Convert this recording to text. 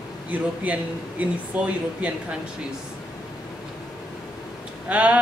In 4 European countries.